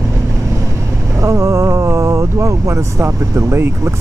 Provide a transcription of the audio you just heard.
Oh, do I want to stop at the lake? Looks